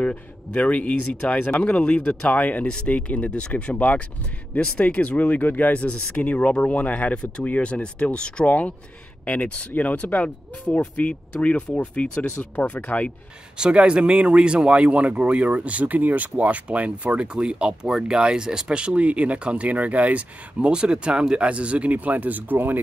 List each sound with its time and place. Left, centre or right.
0.0 s speech: left
3.7 s speech: left
8.5 s speech: left
13.6 s speech: right
20.6 s speech: right